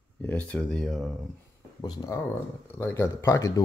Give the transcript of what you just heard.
Yeah, it's to the what's all right, like got the pocket door.